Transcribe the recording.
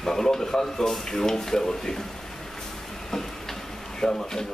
אבל לא בחלקו כי הוא פירותי. שם.